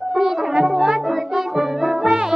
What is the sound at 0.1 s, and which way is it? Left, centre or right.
Music, centre.